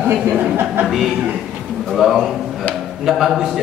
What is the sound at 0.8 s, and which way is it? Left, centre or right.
A man's voice, centre.